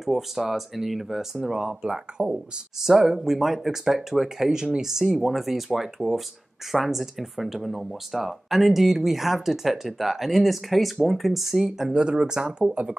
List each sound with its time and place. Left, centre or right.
0.0 s speech: centre
2.2 s speech: centre
11.9 s speech: right